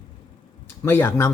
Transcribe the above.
ไม่อยากนำ